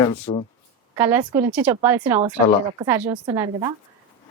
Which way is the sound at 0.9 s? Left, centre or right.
Centre.